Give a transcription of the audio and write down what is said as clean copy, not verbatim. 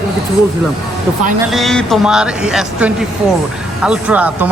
কিছু বলছিলাম তো, ফাইনালি তোমার এই S24 ultra.